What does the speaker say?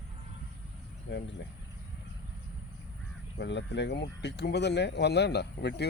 കണ്ടില്ലേ, വെള്ളത്തിലേക്ക് മുട്ടിക്കുമ്പോൾ തന്നെ വന്നേണ്ട വെട്ടി.